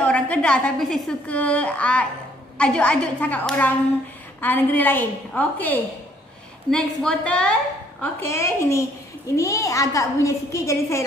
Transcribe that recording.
Orang Kedah, tapi saya suka ajuk-ajuk cakap orang negeri lain. Okey. Next bottle. Okey, ini agak bunyi sikit, jadi saya